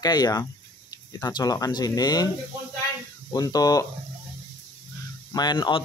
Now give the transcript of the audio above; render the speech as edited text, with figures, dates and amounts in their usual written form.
Oke ya, kita colokkan sini. Untuk main out.